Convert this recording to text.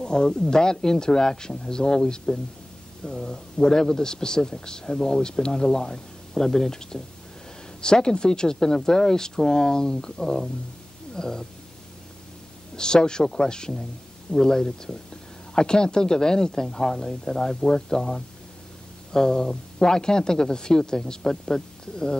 That interaction has always been, whatever the specifics, have always been underlying what I've been interested in. Second feature has been a very strong social questioning related to it. I can't think of anything hardly that I've worked on. Well, I can't think of a few things, but